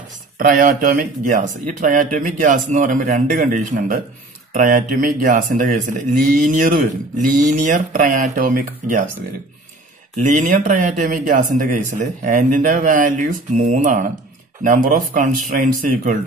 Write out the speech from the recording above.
Triatomic gas. ഈ ട്രയാറ്റോമിക് gas എന്ന് പറയുമ്പോൾ രണ്ട് കണ്ടീഷൻ ഉണ്ട്. ട്രയാറ്റോമിക് ഗ്യാസിന്റെ കേസിൽ ലീനിയർ വരും, linear triatomic gas വരും. ലീനിയർ ട്രയാറ്റോമിക് ഗ്യാസിന്റെ കേസിൽ എന്നിന്റെ വാല്യൂ 3 ആണ്. Number of constraints equal